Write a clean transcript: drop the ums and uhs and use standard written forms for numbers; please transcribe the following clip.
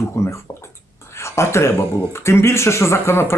Духу не хватить. А треба було б. Тим більше, що законопроект.